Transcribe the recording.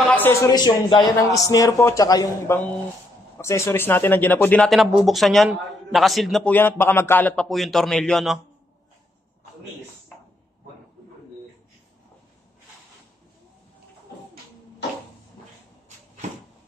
Accessories, yung gaya ng snare po, tsaka yung ibang accessories natin nandiyan na po. Di natin nabubuksan yan. Nakasealed na po yan at baka magkalat pa po yung tornilyo, no?